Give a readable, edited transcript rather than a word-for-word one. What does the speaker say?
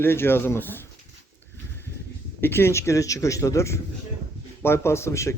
Cihazımız 2 inç giriş çıkışlıdır. Bypasslı bir şekilde.